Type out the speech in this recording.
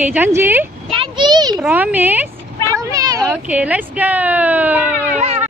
Okay, janji? Janji. Promise? Promise. Okay, let's go.